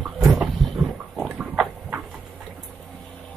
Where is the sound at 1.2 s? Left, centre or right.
Centre.